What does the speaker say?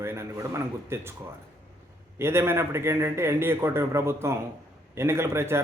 అని కూడా మనం గుర్తు తెచ్చుకోవాలి. ఏదేమైనప్పటికీ ఏంటంటే ఎన్డీఏ కూటమి ప్రభుత్వం ఎన్నికల ప్రచారం.